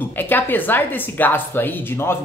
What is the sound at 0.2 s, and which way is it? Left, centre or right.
A woman's voice, left.